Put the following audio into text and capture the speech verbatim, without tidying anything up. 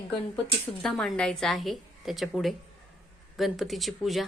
गणपती सुद्धा मांडायचा आहे त्याच्या पुढे गणपतीची पूजा.